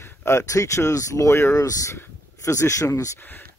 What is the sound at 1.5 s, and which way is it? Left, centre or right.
Speech, left.